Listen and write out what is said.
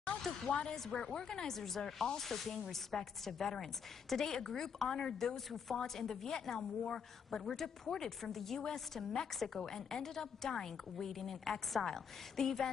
To Juarez, where organizers are also paying respects to veterans. Today, a group honored those who fought in the Vietnam War but were deported from the U.S. to Mexico and ended up dying waiting in exile. The event